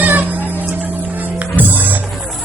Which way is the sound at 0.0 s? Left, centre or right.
Right.